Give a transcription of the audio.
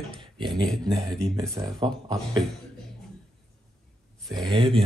يعني عندنا هذه مسافة AB. C'est bien.